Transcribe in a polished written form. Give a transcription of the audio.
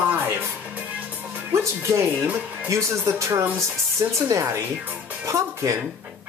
5. Which game uses the terms Cincinnati, pumpkin,